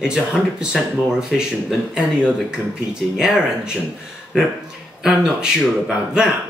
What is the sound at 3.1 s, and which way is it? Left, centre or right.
Speech, centre.